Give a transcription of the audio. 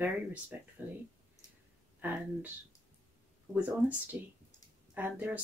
Very respectfully and with honesty. And there are